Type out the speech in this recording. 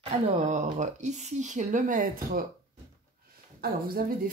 Alors, ici, le maître. Alors, vous avez des